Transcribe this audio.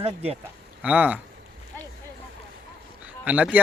નથી દેતા. હા, અને અત્યારે.